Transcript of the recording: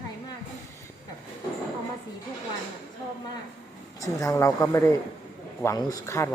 ไทยมากแบบเอามาสีทุกวันอะชอบมาก ซึ่งทางเราก็ไม่ได้ หวังคาด